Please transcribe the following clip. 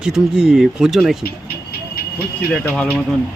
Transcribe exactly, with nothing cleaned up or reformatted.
কি তুমি কি খুঁজছো নাকি? খুঁজছি তো একটা ভালো মতন।